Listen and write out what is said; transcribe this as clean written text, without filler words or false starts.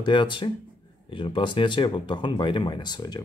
আছে, এই জন্য প্লাস নিয়েছে এবং তখন বাইরে মাইনাস হয়ে যাবে।